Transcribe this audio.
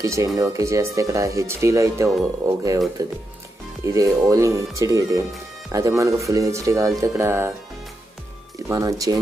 చేయండి. ఓకే చేస్తే ఇక్కడ హెచ్డీలో అయితే ఓకే అవుతుంది. ఇది ఓన్లీ హెచ్డి ఇది. అదే మనకు ఫుల్ హెచ్డి కావాలితే ఇక్కడ మనం చేంజ్.